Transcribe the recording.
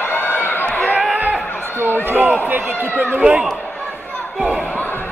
Let's go, Joe. Take it, keep it in the ring.